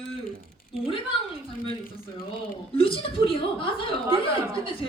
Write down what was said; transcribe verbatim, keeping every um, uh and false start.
자, 노래방 장면이 있었어요. 루시드 폴이요. 맞아요. 맞아요. 근데.